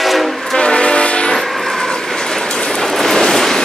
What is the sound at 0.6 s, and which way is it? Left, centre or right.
Train, left.